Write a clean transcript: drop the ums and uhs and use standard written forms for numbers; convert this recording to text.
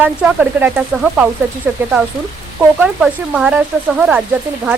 कडकडाटासह पावसाची शक्यता असून कोकण, पश्चिम महाराष्ट्रासह राज्यातील घाट.